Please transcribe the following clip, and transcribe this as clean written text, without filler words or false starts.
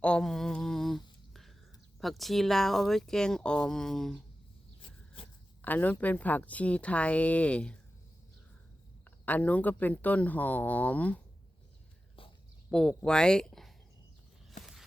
อ่อม ผักชีลาวเอาไว้แกงอ่อม อันนู้นเป็นผักชีไทย อันนู้นก็เป็นต้นหอม ปลูกไว้